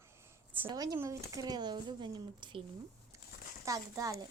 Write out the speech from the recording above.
Сьогодні ми відкрили улюблені мультфільми. Так, далі.